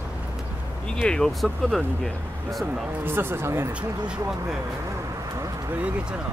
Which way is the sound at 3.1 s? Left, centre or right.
Right.